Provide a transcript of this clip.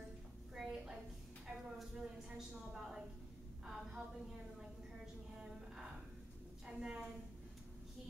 Great, like everyone was really intentional about like helping him and like encouraging him. And then he